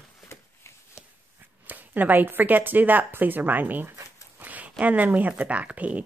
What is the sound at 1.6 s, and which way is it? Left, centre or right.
Speech, right.